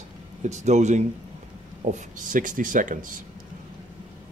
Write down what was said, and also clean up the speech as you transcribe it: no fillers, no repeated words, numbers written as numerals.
Its dosing of 60 seconds.